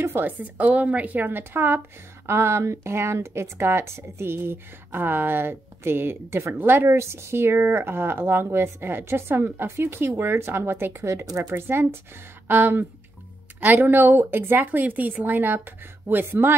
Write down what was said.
Beautiful. It says Ogham right here on the top, and it's got the different letters here, along with just a few key words on what they could represent. I don't know exactly if these line up with my